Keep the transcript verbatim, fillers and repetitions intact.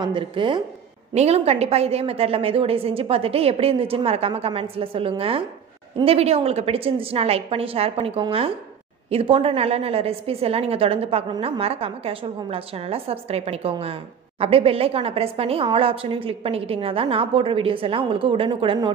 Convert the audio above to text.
வந்திருக்கு. நீங்களும் கண்டிப்பாக இதே மெத்தடில் மெதுவடை செஞ்சு பார்த்துட்டு எப்படி இருந்துச்சுன்னு மறக்காமல் கமெண்ட்ஸில் சொல்லுங்கள். இந்த வீடியோ உங்களுக்கு பிடிச்சிருந்துச்சுன்னா லைக் பண்ணி ஷேர் பண்ணிக்கோங்க. இது போன்ற நல்ல நல்ல ரெசிபிஸ் எல்லாம் நீங்கள் தொடர்ந்து பார்க்கணும்னா மறக்காமல் casual home vlogs சேனலை சப்ஸ்கிரைப் பண்ணிக்கோங்க. அப்படியே பெல் ஐக்கானை ப்ரெஸ் பண்ணி ஆல் ஆப்ஷனையும் கிளிக் பண்ணிக்கிட்டிங்கன்னா தான் நான் போடுற வீடியோஸ் எல்லாம் உங்களுக்கு உடனுக்குடன்.